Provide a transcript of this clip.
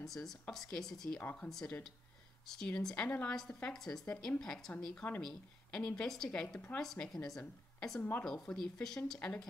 Of scarcity are considered. Students analyze the factors that impact on the economy and investigate the price mechanism as a model for the efficient allocation.